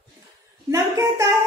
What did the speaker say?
नव कहता है।